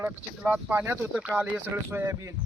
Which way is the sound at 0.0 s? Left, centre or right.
Right.